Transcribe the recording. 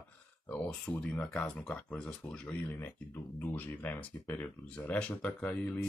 osudi na kaznu kakvu je zaslužio, ili neki duži vremenski period iza rešetaka, ili